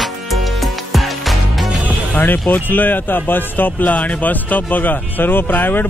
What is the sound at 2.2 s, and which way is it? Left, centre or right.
Speech, left.